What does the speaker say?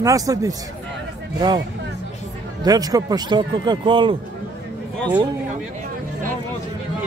Naslednici. Bravo. Dečko, pa što Coca-Colu?